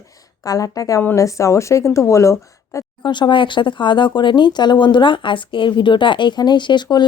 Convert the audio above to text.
কালারটা কেমন এসছে অবশ্যই কিন্তু বলো। তা এখন সবাই একসাথে খাওয়া দাওয়া করে নিই। চলো বন্ধুরা, আজকের ভিডিওটা এখানেই শেষ করলাম।